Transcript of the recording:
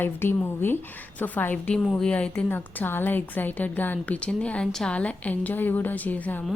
5D movie. So 5D movie అయితే నాకు చాలా ఎక్సైటెడ్గా అనిపించింది అండ్ చాలా ఎంజాయ్ కూడా చేసాము.